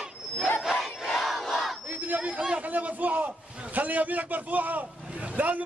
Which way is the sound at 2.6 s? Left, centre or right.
Right.